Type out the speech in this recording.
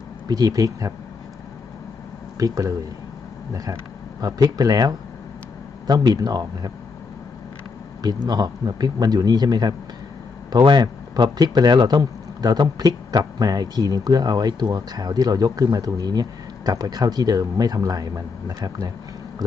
วิธีพลิกครับ พลิกไปเลย นะครับพอพลิกไปแล้ว ต้องบิดมันออกนะครับ บิดมันออกนะพลิกมันอยู่นี่ใช่ไหมครับ เพราะว่าพอพลิกไปแล้วเราต้องพลิกกลับมาอีกทีนึงเพื่อเอาไอ้ตัวขาวที่เรายกขึ้นมาตรงนี้เนี่ยกลับไปเข้าที่เดิมไม่ทำลายมันนะครับนะ